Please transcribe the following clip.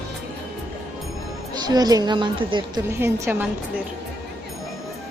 ಶಿವಲಿಂಗ ಮಂತುದೆರ್ ತೂಲೆ ಎಂಚ ಮಂತುದೆರ್.